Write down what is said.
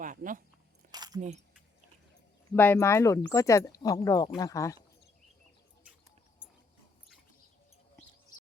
วาดเนาะ นี่ ใบไม้หล่นก็จะออกดอกนะคะ